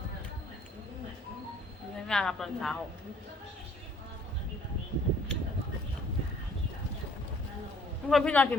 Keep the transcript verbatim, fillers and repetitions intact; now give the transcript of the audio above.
ง่ายๆครับตอนเช้า ทุกคนพี่นอนกี่